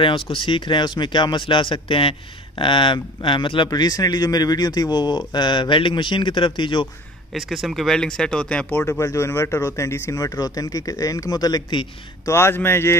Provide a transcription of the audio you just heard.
रहे हैं, उसको सीख रहे हैं, उसमें क्या मसले आ सकते हैं। मतलब रिसेंटली जो मेरी वीडियो थी वो वेल्डिंग मशीन की तरफ थी, जो इस किस्म के वेल्डिंग सेट होते हैं, पोर्टेबल जो इन्वर्टर होते हैं, डीसी इन्वर्टर होते हैं, इनके मुतल्लिक थी। तो आज मैं ये